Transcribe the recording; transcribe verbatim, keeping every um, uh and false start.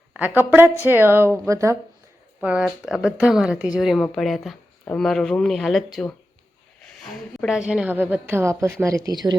આ કપડાં જ છે બધા, પણ આ બધા મારા તિજોરીમાં પડ્યા હતા. હવે મારો રૂમની હાલત જુઓ. કપડાં છે ને હવે બધા વાપસ મારી તિજોરી.